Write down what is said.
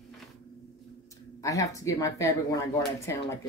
I have to get my fabric when I go out of town, like